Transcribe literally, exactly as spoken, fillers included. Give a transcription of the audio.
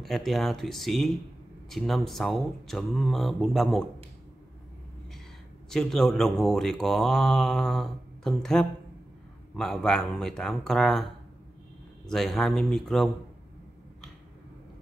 e tê a Thụy Sĩ chín năm sáu chấm bốn ba một. Chiếc đồng hồ thì có thân thép, mạ vàng mười tám carat, dày hai mươi micron.